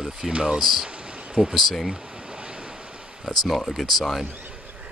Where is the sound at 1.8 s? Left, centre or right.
Right.